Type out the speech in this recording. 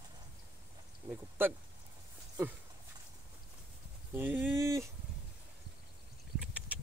មិនគប់ទឹក។ អី។